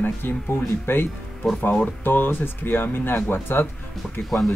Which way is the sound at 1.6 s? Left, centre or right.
Left.